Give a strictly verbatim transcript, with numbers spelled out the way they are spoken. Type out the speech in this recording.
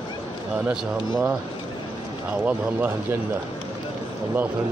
آنسها الله، عوضها الله الجنة، الله اغفر.